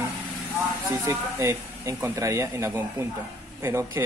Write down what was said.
Sí se encontraría en algún punto, pero que